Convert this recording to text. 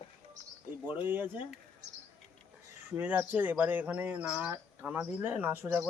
এই বড় হয়ে গেছে, শুয়ে যাচ্ছে। এবারে এখানে না টানা দিলে না সোজা।